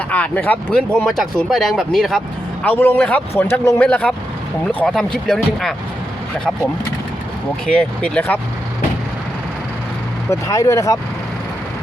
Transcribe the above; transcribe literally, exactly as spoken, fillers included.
ะอาดไหมครับ พื้นพรมมาจากศูนย์ป้ายแดงแบบนี้นะครับ เอาลงเลยครับ ฝนชักลงเม็ดแล้วครับ ผมขอทำคลิปเร็วนิดนึงอ่ะ นะครับผม โอเค ปิดเลยครับ เปิดท้ายด้วยนะครับ